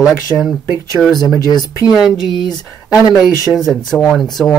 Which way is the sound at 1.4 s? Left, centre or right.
Left.